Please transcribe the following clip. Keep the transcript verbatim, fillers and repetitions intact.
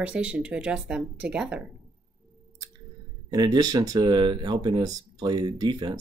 Conversation to address them together. In addition to helping us play defense,